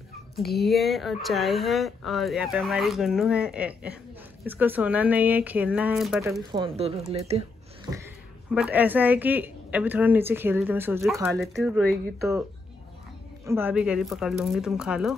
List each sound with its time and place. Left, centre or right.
0.4 s a woman's voice: centre
6.5 s speech: centre
8.7 s a woman's voice: centre
13.5 s a woman's voice: centre